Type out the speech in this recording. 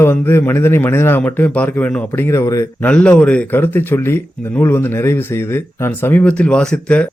வந்து மனிதனை மனிதனாக மட்டுமே பார்க்க வேண்டும் அப்படிங்கிற ஒரு நல்ல ஒரு கருத்தை சொல்லி இந்த நூல் வந்து நிறைவு செய்து, நான் சமீபத்தில் வாசித்த